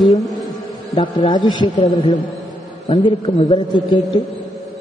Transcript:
Doctor Rajasekar அவர்களும் வந்திருக்கும் விவரத்தை கேட்டு.